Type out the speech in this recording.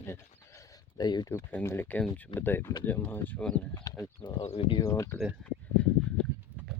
YouTube family, કેમ છો બધા? મજામાં છો ને? આજનો આ વિડીયો આપણે.